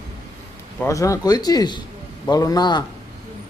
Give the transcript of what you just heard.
পড়াশোনা করেছিস? বলো না।